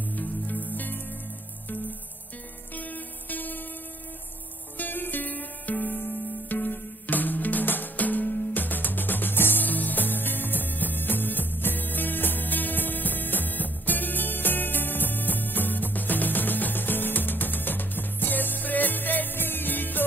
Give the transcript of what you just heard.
Siempre he tenido.